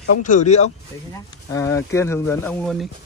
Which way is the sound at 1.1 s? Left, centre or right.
Centre.